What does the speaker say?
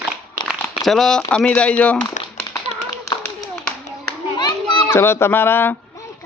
ચલો અમિત, આવી જાઓ. ચલો તમારા.